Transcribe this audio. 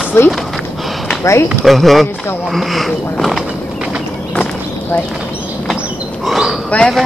Sleep, right? Uh-huh. I just don't want him to do one of them. But if I ever